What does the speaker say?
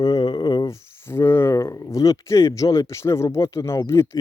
в льотки, і бджоли пішли в роботу на обліт.